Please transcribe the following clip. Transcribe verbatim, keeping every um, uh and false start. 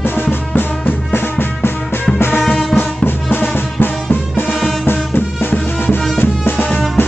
(no speech)